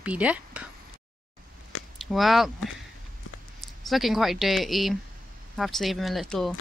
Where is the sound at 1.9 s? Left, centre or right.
Centre.